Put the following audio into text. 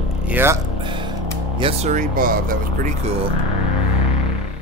Yeah. Yes, sirree, Bob. That was pretty cool.